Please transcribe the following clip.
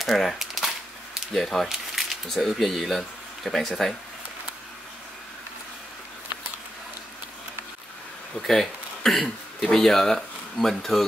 Rồi nè, vậy thôi, mình sẽ ướp gia vị lên, các bạn sẽ thấy. Ok, thì bây giờ á, mình thường.